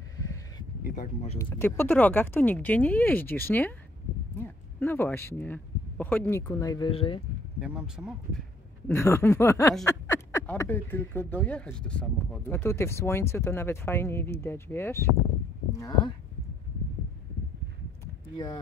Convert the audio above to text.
I tak może zginę. Ty po drogach to nigdzie nie jeździsz, nie? Nie. No właśnie. Po chodniku najwyżej. Ja mam samochód. No, Aby tylko dojechać do samochodu. A tutaj w słońcu to nawet fajniej widać, wiesz? Nie? Ja.